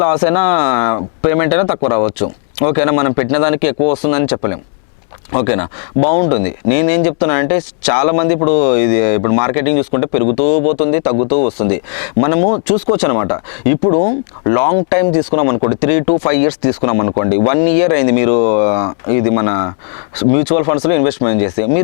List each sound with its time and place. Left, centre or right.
0.0 s speech: left